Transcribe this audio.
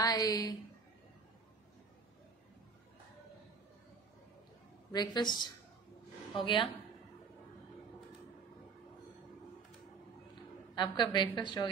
हाय, breakfast हो गया आपका? ब्रेकफास्ट हो?